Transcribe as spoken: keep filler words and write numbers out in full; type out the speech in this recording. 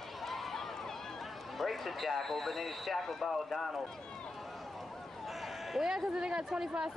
Breaks a tackle, but then he's tackled by O'Donnell. Well, yeah, because they got twenty-five.